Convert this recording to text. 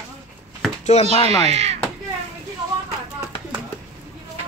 ช่วยกันพากหน่อย